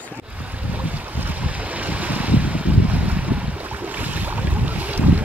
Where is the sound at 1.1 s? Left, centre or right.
Right.